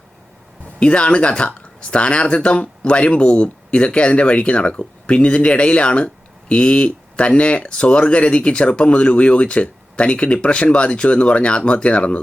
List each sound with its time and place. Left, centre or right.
0.8 s speech: left